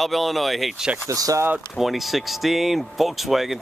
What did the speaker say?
Illinois. Hey, check this out. 2016 Volkswagen.